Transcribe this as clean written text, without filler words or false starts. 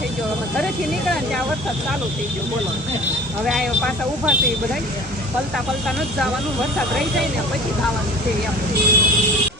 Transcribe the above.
થઈ ગયો. અમે ઘરેથી નીકળ્યા ને ત્યાં વરસાદ ચાલુ થઈ ગયો, બોલો. હવે આ પાછા ઊભા છે એ બધા, પલતા પલતા નથી જવાનું, વરસાદ રહી જાય ને પછી જવાનું છે એમ.